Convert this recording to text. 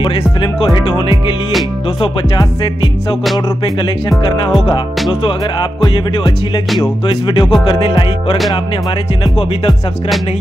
और इस फिल्म को हिट होने के लिए 250 से 300 करोड़ रुपए कलेक्शन करना होगा। दोस्तों अगर आपको ये वीडियो अच्छी लगी हो तो इस वीडियो को कर दें लाइक, और अगर आपने हमारे चैनल को अभी तक सब्सक्राइब नहीं